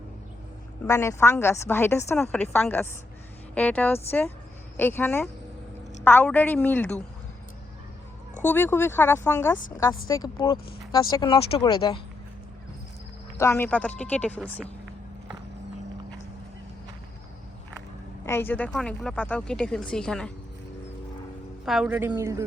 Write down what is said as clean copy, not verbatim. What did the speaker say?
মানে fungus, virus তো না, সরি ফাঙ্গাস। এটা হচ্ছে এখানে পাউডারি মিলডু, খুবই খুবই খারাপ ফাঙ্গাস, গাছটাকে পুরো গাছটাকে নষ্ট করে দেয়। তো আমি পাতাটাকে কেটে ফেলছি। এই যে দেখো অনেকগুলো পাতাও কেটে ফেলছি এখানে পাউডারি মিলডু।